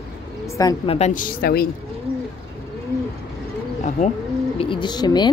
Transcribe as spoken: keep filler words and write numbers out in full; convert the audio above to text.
استنى ما بنش، ثواني اهو بايدي الشمال.